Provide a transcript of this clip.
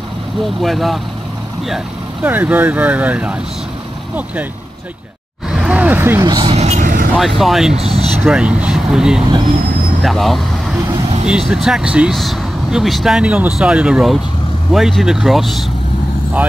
Warm weather, yeah, very, very, very, very nice. Okay, take care. One of the things I find strange within Davao is the taxis. You'll be standing on the side of the road, waiting to cross.